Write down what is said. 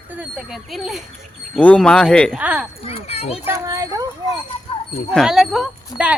ತಿನ್ಲಿ. ಊ ಮಾ ಹೇ. ಊಟ ಮಾಡು, ಮಲಗು, ಡ್ಯಾನ್ಸ್.